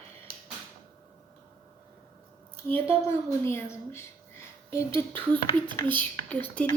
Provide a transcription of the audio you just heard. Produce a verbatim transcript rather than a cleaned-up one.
Niye babam bunu yazmış? Evde tuz bitmiş. Göstereyim.